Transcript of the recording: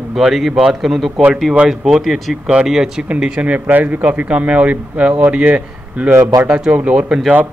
गाड़ी की बात करूं तो क्वालिटी वाइज बहुत ही अच्छी गाड़ी है, अच्छी कंडीशन में, प्राइस भी काफ़ी कम है। और ये बाटा चौक लाहौर पंजाब।